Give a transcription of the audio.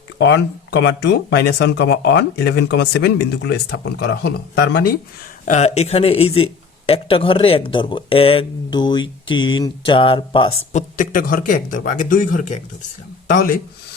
1, 2, -1, 1, 11, 7 বিন্দুগুলো স্থাপন করা হলো। তার মানে এখানে এই যে একটা ঘরে এক ধরবো, 1, 2, 3, 4, 5, প্রত্যেকটা ঘরকে এক ধরবো। আগে দুই ঘরকে এক ধরছিলাম। তাহলে